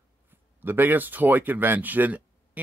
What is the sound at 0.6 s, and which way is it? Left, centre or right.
Speech, right.